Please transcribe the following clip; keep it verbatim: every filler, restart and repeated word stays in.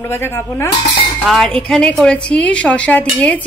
ভাজা খাবো না। আর এখানে করেছি শসা দিয়ে।